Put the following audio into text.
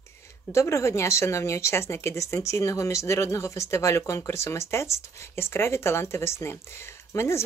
Доброго дня, шановні учасники дистанційного міжнародного фестивалю конкурсу мистецтв «Яскраві таланти весни». Мене